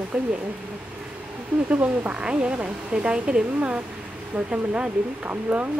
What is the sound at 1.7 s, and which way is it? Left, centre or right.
Speech, right.